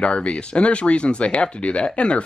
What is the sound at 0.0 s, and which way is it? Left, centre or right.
Speech, left.